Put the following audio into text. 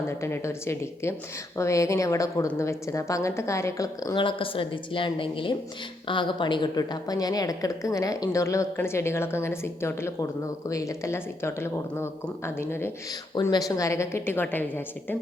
വന്നിട്ടുണ്ട് കേട്ടോ ഒരു ചെടിക്ക്. അപ്പോൾ വേഗം ഞാൻ ഇവിടെ കൊടുന്ന് വെച്ചത്. അപ്പോൾ അങ്ങനത്തെ കാര്യങ്ങളൊക്കെ ശ്രദ്ധിച്ചില്ലാണ്ടെങ്കിൽ ആകെ പണി കിട്ടും കേട്ടോ. അപ്പോൾ ഞാൻ ഇടയ്ക്കിടയ്ക്ക് ഇങ്ങനെ ഇൻഡോറിൽ വെക്കുന്ന ചെടികളൊക്കെ ഇങ്ങനെ സിറ്റൗട്ടിൽ കൊടുന്ന് വെക്കും. വെയിലത്തല്ല, സിറ്റൗട്ടിൽ കൊടുന്ന് വെക്കും. അതിനൊരു ഉന്മേഷം കാര്യമൊക്കെ കിട്ടിക്കോട്ടെ വിചാരിച്ചിട്ട്.